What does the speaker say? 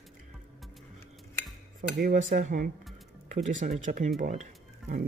For viewers at home, put this on the chopping board and